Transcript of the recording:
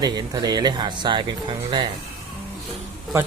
ได้เห็นทะเลและหาดทรายเป็นครั้งแรก ปัจ